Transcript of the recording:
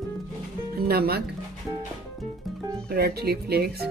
नमक, red chilli flakes.